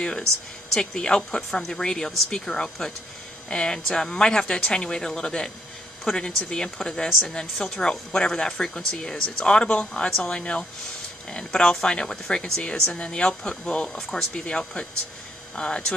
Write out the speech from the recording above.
Do is take the output from the radio, the speaker output, and might have to attenuate it a little bit, put it into the input of this, and then filter out whatever that frequency is. It's audible, that's all I know, but I'll find out what the frequency is, and then the output will, of course, be the output to